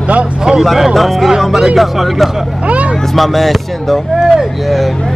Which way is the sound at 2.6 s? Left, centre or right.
Right.